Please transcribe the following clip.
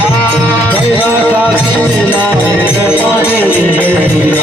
कैलासासी.